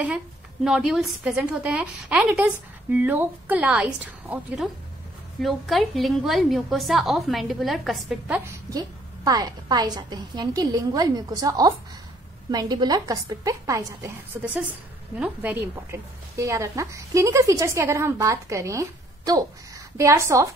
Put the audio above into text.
हैं, nodules present होते हैं and it is localised और local lingual mucosa of mandibular cuspid पर ये पाए जाते हैं, यानी कि lingual mucosa of mandibular cuspid पे पाए जाते हैं। So this is very important, ये याद रखना। क्लिनिकल फीचर्स की अगर हम बात करें तो they are soft.